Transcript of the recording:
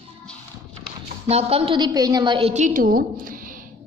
Now come to the page number 82.